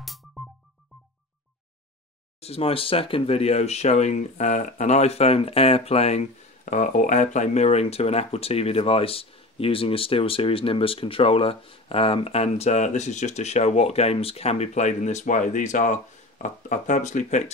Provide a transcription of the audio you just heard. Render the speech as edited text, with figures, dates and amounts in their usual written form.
This is my second video showing an iPhone AirPlaying or AirPlay mirroring to an Apple TV device using a SteelSeries Nimbus controller, and this is just to show what games can be played in this way. These are I purposely picked